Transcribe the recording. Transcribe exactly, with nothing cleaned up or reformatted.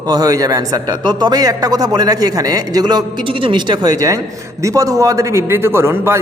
হয়ে যাবে অ্যান্সারটা। তো তবেই একটা কথা বলে রাখি এখানে, যেগুলো কিছু কিছু মিস্টেক হয়ে যায়, দ্বিপদ উপপাদ্যটি বিবৃতি করুন বা।